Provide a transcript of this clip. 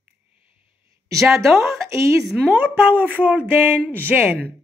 J'adore is more powerful than j'aime.